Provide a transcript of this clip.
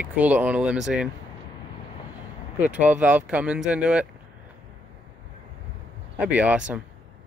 Cool to own a limousine. Put a 12-valve Cummins into it. That'd be awesome.